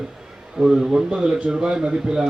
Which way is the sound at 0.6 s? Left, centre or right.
Centre.